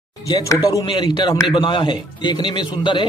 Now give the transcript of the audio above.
यह छोटा room air heater हमने बनाया है, देखने में सुंदर है।